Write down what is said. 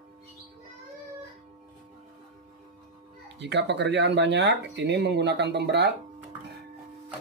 Jika pekerjaan banyak, ini menggunakan pemberat.